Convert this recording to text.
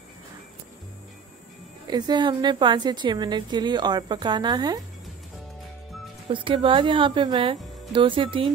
इसे हमने 5 से 6 मिनट के लिए और पकाना है। उसके बाद यहाँ पे मैं 2 से 3